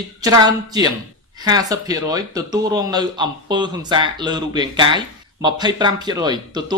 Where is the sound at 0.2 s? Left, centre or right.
Centre.